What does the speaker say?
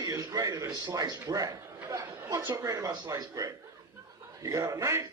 Is greater than sliced bread. What's so great about sliced bread? You got a knife?